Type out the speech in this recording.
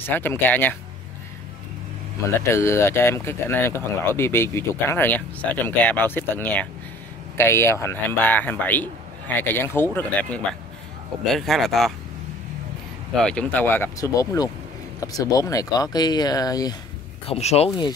600k nha. Mình đã trừ cho em cái anh em cái phần lỗi BB bị chuột cắn rồi nha. 600k bao ship tận nhà. Cây hoành 23 27, hai cây dáng thú rất là đẹp nha các bạn. Cục đế khá là to. Rồi chúng ta qua cặp số 4 luôn. Cặp số 4 này có cái thông số như.